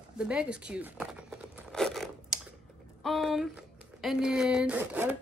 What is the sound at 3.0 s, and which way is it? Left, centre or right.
Speech, centre.